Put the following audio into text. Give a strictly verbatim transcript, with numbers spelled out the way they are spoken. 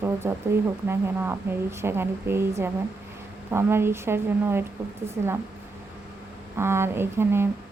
যতই হোক না কেন আপনি রিক্সা গাড়ি পেয়েই যাবেন। তো আমরা রিক্সার জন্য ওয়েট করতেছিলাম। আর এখানে।